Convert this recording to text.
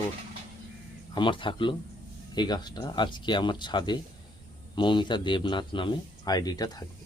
আমার থাকলো এই গাছটা আজকে আমার ছাদে মৌমিতা দেবনাথ নামে আইডিটা থাকবে।